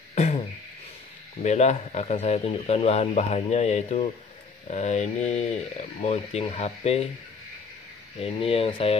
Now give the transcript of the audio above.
Baiklah, akan saya tunjukkan bahan-bahannya, yaitu ini mounting HP. Ini yang saya